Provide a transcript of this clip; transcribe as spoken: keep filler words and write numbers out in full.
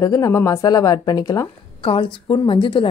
பிறகு நம்ம மசாலாவை ஆட் பண்ணிக்கலாம். கால் ஸ்பூன் மஞ்சத்தூள்.